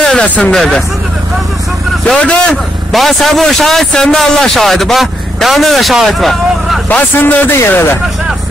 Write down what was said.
Yenə də sındırdı. Gördün? Bax sən bu şahit, sən də Allah şahidi. Bax, yanında da şahit var. Bax sındırdı yenə də.